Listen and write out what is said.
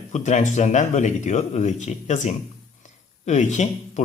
Bu direnç üzerinden böyle gidiyor. I2 yazayım. I2.